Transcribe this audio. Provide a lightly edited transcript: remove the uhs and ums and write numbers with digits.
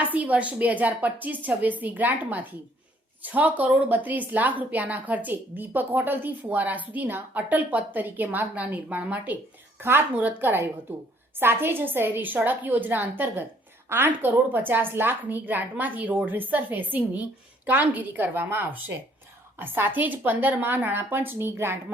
વર્ષ 2025-26ની ગ્રાન્ટમાંથી 6 કરોડ 32 લાખ રૂપિયાના ખર્ચે દીપક હોટલથી ફુવારા સુધીના અટલ પથ તરીકે માર્ગના નિર્માણ માટે ખાતમુહૂર્ત કરાયું હતું. સાથે જ શહેરી સડક યોજના અંતર્ગત 8 કરોડ 50 લાખની ગ્રાન્ટમાંથી રોડ રિસર્ફેસિંગની કામગીરી કરવામાં આવશે. આ સાથે જ 15મા નાણાપંચની ગ્રાન્ટમાં.